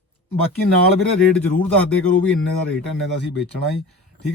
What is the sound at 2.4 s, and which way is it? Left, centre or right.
Speech, left.